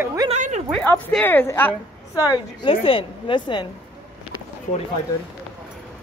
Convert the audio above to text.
We're not in. We're upstairs. Sir, listen. 4530.